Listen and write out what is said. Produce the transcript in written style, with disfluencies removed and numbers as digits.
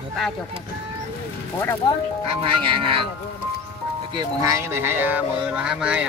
30. Ủa đâu có. 22 ngàn à. Cái kia 12, cái này 10 là 22.